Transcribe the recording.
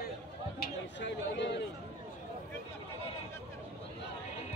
الشاي العماني.